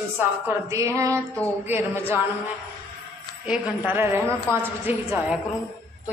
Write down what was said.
साफ कर दिए हैं, तो घेर में जाण में 1 घंटा रह रहा है, मैं 5 बजे ही जाया करूँ। तो।